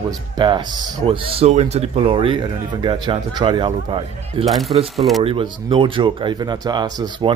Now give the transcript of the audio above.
Was best. I was so into the pholourie, I didn't even get a chance to try the aloo pie. The line for this pholourie was no joke. I even had to ask this one